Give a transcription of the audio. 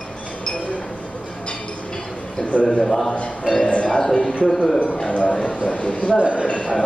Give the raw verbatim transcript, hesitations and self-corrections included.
それでは、えー、あといっきょくあの演奏してしばらくあの。